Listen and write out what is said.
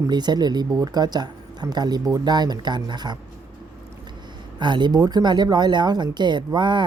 Reset หรือ Reboot ก็จะทำการ Reboot ได้เหมือนกันนะครับ Reboot ขึ้นมาเรียบร้อยแล้วสังเกตว่า